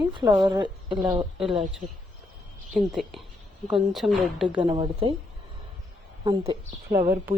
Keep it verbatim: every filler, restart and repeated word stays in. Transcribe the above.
Flower ఇలా ఇలా చూ ఇంతే, కొంచెం రెడ్ కనబడతాయి అంతే ఫ్లవర్.